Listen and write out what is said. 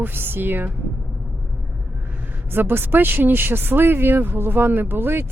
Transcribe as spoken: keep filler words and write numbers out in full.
Всі забезпечені, щасливі, голова не болить.